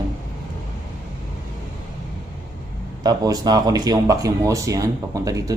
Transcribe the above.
Tapos nakakonect yung vacuum hose yan, papunta dito.